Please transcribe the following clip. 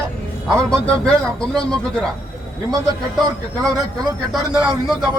ಆಮೇಲೆ ಬಂತ ಬೇರೆ ತೊಂದರೆ ಒಂದು ಮಾಡ್ಕೋತೀರಾ. ನಿಮ್ಮಂತ ಕೆಟ್ಟವ್ರು ಕೆಲವು ಕೆಟ್ಟವರಿಂದ ಅವ್ರು ಇನ್ನೊಂದು.